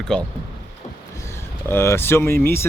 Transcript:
Зеркал. Сьомий місяць.